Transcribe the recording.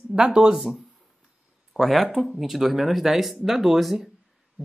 Dá 12. Correto? 22 menos 10 dá 12.